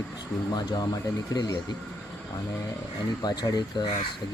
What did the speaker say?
સ્કૂલમાં જવા માટે નીકળેલી હતી અને એની પાછળ એક સગીર.